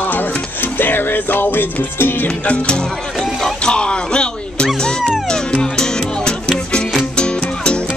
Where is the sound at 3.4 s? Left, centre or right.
Centre.